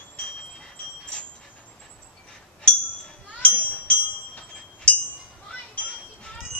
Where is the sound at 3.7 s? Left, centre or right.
Left.